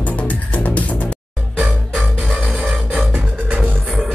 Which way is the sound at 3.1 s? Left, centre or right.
Right.